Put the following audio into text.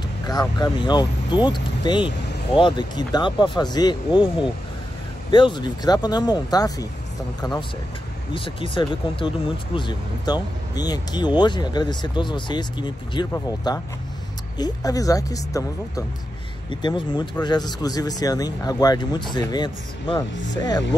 Carro, caminhão, tudo que tem roda, que dá pra fazer, Deus do livro, que dá pra não montar, filho, tá no canal certo. Isso aqui serve conteúdo muito exclusivo. Então, vim aqui hoje agradecer a todos vocês que me pediram pra voltar e avisar que estamos voltando. E temos muitos projetos exclusivos esse ano, hein? Aguarde muitos eventos. Mano, cê é louco.